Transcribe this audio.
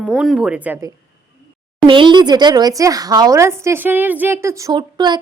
মন ভরে যাবে। মেনলি যেটা রয়েছে হাওড়া স্টেশনের যে একটা ছোট্ট।